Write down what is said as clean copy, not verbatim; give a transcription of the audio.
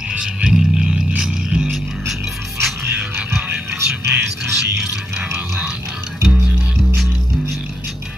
And make it done, murder for fun. I bought that bitch a Benz 'cause she used to drive a Honda.